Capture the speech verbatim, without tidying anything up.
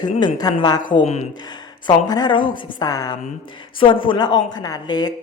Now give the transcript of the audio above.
ถึง หนึ่ง ธันวาคม สองพันห้าร้อยหกสิบสาม ส่วนฝุ่นละอองขนาดเล็ก